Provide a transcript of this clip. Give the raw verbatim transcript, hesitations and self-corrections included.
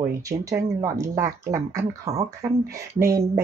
Chiến tranh loạn lạc làm ăn khó khăn nên.